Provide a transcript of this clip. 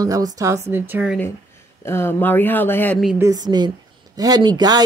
I was tossing and turning. Marihala had me listening, had me guiding.